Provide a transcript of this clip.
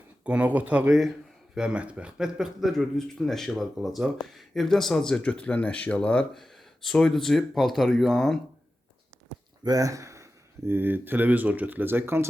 Qonaq otağı və mətbəx. Mətbəxdə də gördüyünüz bütün əşyalar qalacaq. Evdən sadəcə götürülən əşyalar soyuducu, paltar yuyan və televizor götürüləcək.